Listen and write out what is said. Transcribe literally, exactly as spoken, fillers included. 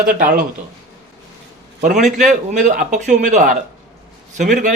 टाळलं होतं. परभणीतले उमेदवार, अपक्ष उमेदवार समीर गणेश.